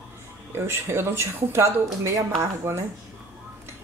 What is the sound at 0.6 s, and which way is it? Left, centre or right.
Speech, right.